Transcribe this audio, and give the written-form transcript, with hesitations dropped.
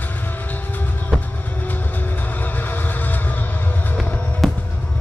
(no speech)